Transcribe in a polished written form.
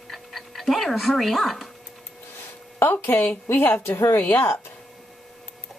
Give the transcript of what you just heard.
Better hurry up. Okay, we have to hurry up.